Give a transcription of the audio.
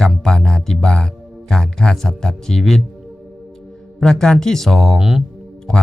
กรรมปาณาติบาตการฆ่าสัตว์ตัดชีวิต ประการที่สอง ควา